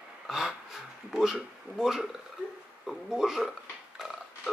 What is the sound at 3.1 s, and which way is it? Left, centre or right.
Speech, centre.